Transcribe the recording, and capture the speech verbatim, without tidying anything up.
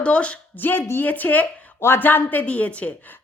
দোষ, যে দিয়েছে অজান্তে দিয়েছে।